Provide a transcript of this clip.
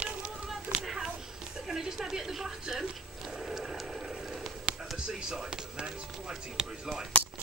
You're more than welcome to help, but can I just have you at the bottom? At the seaside, a man's fighting for his life.